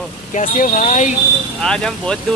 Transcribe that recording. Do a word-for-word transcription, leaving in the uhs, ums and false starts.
कैसे हो भाई? आज हम बहुत दूर।